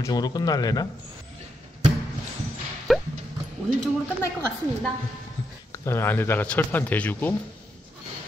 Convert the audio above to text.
중으로 끝날래나? 오늘 중으로 끝날 것 같습니다. 그 다음에 안에다가 철판 대주고.